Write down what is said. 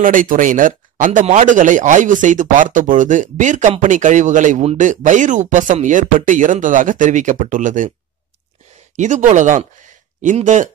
கால்நடைத்துறையினர் அந்த மாடுகளை ஆய்வு செய்து பார்த்தபொழுது பீர் கம்பெனி கழிவுகளை உண்டு வயிறு உப்பசம் ஏற்பட்டு இறந்ததாக தெரிவிக்கப்பட்டுள்ளது. இதுபோலதான் இந்த